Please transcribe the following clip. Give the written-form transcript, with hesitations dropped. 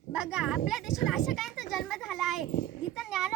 बघा, आपल्या देशात अशा काहींचा जन्म झाला आहे जिथं ज्ञान.